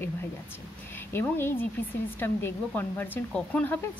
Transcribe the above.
এভাবে যাচ্ছে। এবং এই জিপি সিরিজটা আমি দেখবো কনভার্জেন্ট কখন হবে।